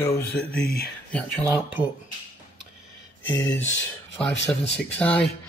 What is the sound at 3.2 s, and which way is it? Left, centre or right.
Speech, centre.